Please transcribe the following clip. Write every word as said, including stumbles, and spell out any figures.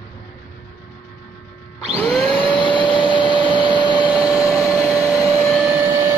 (no speech)